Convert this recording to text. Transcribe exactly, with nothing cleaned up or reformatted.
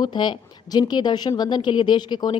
है, जिनके दर्शन वंदन के लिए देश के कोने।